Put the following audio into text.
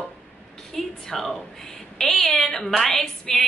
Keto and my experience.